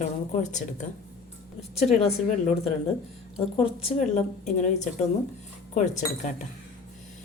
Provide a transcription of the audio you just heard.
കുഴച്ചെടുക്കാം. ചെറിയ ഗ്ലാസ്സിൽ വെള്ളം എടുത്തിട്ടുണ്ട്. അത് കുറച്ച് വെള്ളം ഇങ്ങനെ ഒഴിച്ചിട്ടൊന്ന് കുഴച്ചെടുക്കാം കേട്ടോ.